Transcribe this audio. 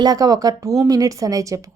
ఇలాగ ఒక 2 మినిట్స్ అనేది.